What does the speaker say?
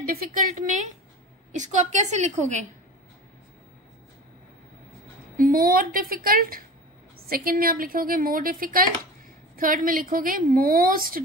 Difficult में इसको आप कैसे लिखोगे? More difficult. Second में आप लिखोगे more difficult, third में लिखोगे मोस्ट।